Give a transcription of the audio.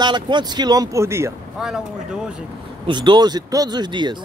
Quantos quilômetros por dia? Olha, uns 12. Uns 12 todos os dias?